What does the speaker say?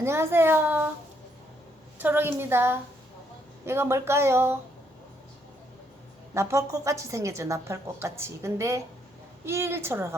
안녕하세요. 초록입니다. 얘가 뭘까요? 나팔꽃같이 생겼죠. 나팔꽃같이. 근데 1초로.